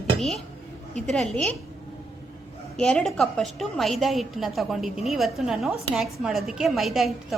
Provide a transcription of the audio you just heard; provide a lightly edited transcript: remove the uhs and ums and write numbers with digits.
ಇದರಲ್ಲಿ 2 ಕಪ್ಪಷ್ಟು ಮೈದಾ ಹಿಟ್ಟನ್ನ ತಗೊಂಡಿದ್ದೀನಿ. ಇವತ್ತು ನಾನು ಸ್ನ್ಯಾಕ್ಸ್ ಮಾಡೋದಕ್ಕೆ ಮೈದಾ ಹಿಟ್ಟು.